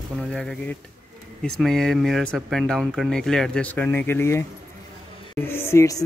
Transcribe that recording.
Open हो जाएगा gate. इसमें ये mirrors up and down करने के लिए, एडजस्ट करने के लिए। सीट्स।